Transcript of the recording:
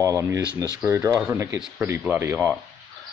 While I'm using the screwdriver, and it gets pretty bloody hot.